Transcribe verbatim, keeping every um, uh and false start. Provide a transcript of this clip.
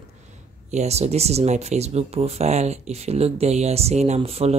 Yeah, so this is my Facebook profile. If you look there, you are seeing I'm followed.